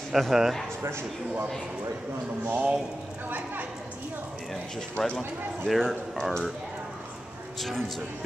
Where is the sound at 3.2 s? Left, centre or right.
Right.